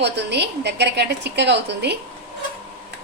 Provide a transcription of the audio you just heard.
పోతుంది, దగ్గరికి అంటే చిక్కగా అవుతుంది.